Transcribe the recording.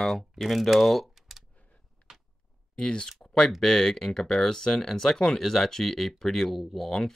Even though he's quite big in comparison, and Psyclone is actually a pretty long